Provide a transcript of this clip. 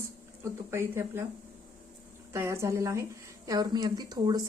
उत्तप्पा इथे आपला तयार झालेला आहे. यावर मी अगदी थोडंसं.